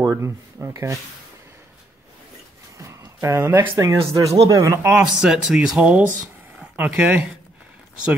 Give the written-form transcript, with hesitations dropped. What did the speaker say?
Okay. And the next thing is there's a little bit of an offset to these holes. Okay. So if